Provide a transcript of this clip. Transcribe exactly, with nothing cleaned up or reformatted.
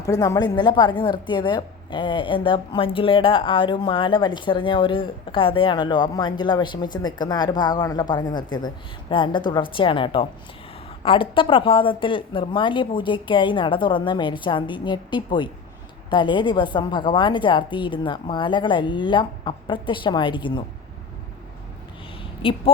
അപ്പോൾ നമ്മൾ ഇന്നലെ പറഞ്ഞു നിർത്തിയത് എന്താ, മഞ്ജുളയുടെ ആ ഒരു മാല വലിച്ചെറിഞ്ഞ ഒരു കഥയാണല്ലോ. ആ മഞ്ജുള വിഷമിച്ച് നിൽക്കുന്ന ആ ഒരു ഭാഗമാണല്ലോ പറഞ്ഞു നിർത്തിയത്. അപ്പോൾ അതിന്റെ തുടർച്ചയാണ് കേട്ടോ. അടുത്ത പ്രഭാതത്തിൽ നിർമാല്യ പൂജയ്ക്കായി നട തുറന്ന മേൽശാന്തി ഞെട്ടിപ്പോയി. തലേ ദിവസം ഭഗവാന് ചാർത്തിയിരുന്ന മാലകളെല്ലാം അപ്രത്യക്ഷമായിരിക്കുന്നു. ഇപ്പോൾ.